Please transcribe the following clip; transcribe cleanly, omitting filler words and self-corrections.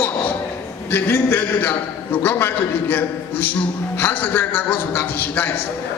But they didn't tell you that you got married to the girl, you should have sexual intercourse with her till she dies.